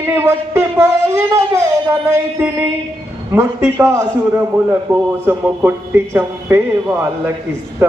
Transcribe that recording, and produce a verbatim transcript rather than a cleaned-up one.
వట్టిపోయిన గేదనైతిని, ముట్టి కాసురముల కోసము కొట్టి చంపే వాళ్ళకిస్త.